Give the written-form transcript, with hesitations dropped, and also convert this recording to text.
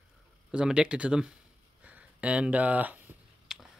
Because I'm addicted to them. And